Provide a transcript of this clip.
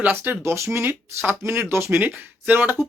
লাস্টের 10 minute, 7 minute 10 minute সিনেমাটা খুব